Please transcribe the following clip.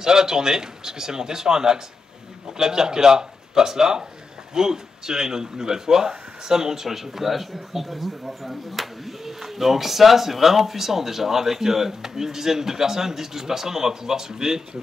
Ça va tourner, puisque c'est monté sur un axe. Donc la pierre qui est là passe là, vous tirez une nouvelle fois, ça monte sur l'échafaudage. Donc ça, c'est vraiment puissant déjà, hein. Avec une dizaine de personnes, 10-12 personnes, on va pouvoir soulever.